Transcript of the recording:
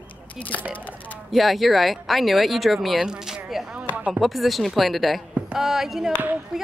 You could say that. Yeah, you're right. I knew it. You drove me in. Yeah. What position you playing today? You know, we